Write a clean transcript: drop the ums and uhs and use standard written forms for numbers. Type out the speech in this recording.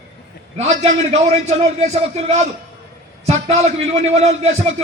రాజ్యాంగాన్ని గౌరవించని వాళ్ళు దేశభక్తులు కాదు. చట్టాలకు విలువనివ్వని వాళ్ళు దేశభక్తులు.